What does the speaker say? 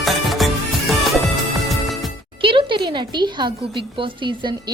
ಕಿರುತೆರೆ ನಟಿ ಹಾಗೂ big boss season.